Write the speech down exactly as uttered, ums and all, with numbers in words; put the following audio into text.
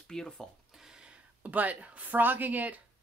Beautiful. But frogging it